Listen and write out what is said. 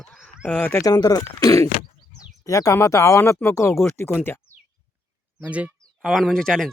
त्याच्यानंतर या कामात आव्हानात्मक गोष्टी कोणत्या? म्हणजे? आव्हान म्हणजे चॅलेंज.